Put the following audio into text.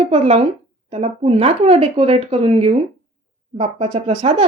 Paper लावून त्याला पुन्हा थोडं डेकोरेट करून घेऊ. बाप्पाच्या प्रसादाला.